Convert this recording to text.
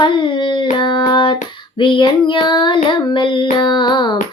வல்லார் வியஞ்ஞாலமெல்லாம்.